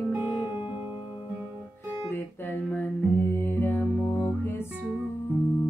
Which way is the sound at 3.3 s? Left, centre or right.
Left.